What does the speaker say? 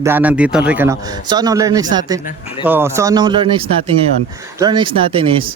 Daanan dito, Rick, ano? So anong learnings natin? Oh, so anong learnings natin ngayon? Learnings natin is